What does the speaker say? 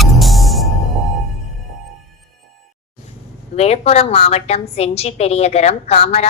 விழுப்புரம் மாவட்டம் செஞ்சி பெரியகரம்.